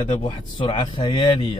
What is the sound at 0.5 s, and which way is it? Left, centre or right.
Speech, left.